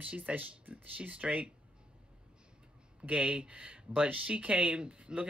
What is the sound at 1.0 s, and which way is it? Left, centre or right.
Speech, right.